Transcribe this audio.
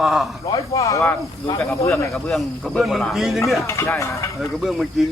100 กว่า เพราะว่าดูจากกระเบื้องเนี่ยกระเบื้อง กระเบื้องเมืองจีนนะเนี่ย ใช่ฮะ เออกระเบื้องเมืองจีน